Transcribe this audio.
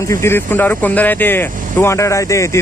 150 తీసుకుంటారు, కొందరు అయితే 200 అయితే.